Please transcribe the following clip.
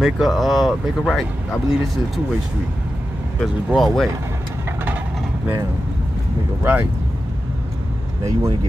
Make a right. I believe this is a two-way street because it's Broadway. Now, make a right. Now you want to get